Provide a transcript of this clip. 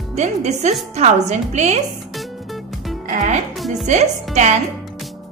Then this is thousand place and this is 10.